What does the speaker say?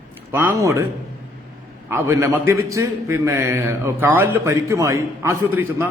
പാങ്ങോട് പിന്നെ മദ്യപിച്ച് പിന്നെ കാലിൽ പരിക്കുമായി ആശുപത്രിയിൽ ചെന്ന